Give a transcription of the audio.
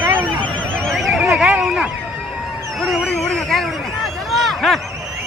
விடுங்க, கயிறு விடுங்க, விடுங்க, விடுங்க, விடுங்க, கயிறு விடுங்க.